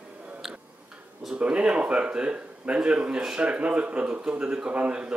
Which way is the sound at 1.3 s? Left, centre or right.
Right.